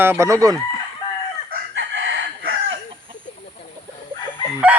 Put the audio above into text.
Banugon.